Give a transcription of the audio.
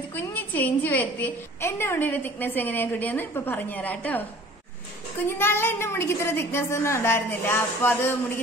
കുഞ്ഞ് ചേഞ്ച് വരുത്തി എന്റെ മുടിയുടെ തിക്നെസ് എങ്ങനെയാ കൂടിയെന്ന് ഇപ്പൊ പറഞ്ഞുതരാം കേട്ടോ. കുഞ്ഞുനാളിലെ എന്റെ മുടിക്ക് ഇത്ര തിക്നെസ് ഒന്നും ഉണ്ടായിരുന്നില്ല. അപ്പൊ അത് മുടിക്ക്